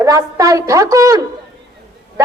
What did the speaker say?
রাস্তায় থাকুন।